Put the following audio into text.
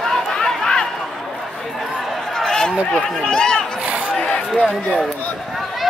अन्य प्रश्न.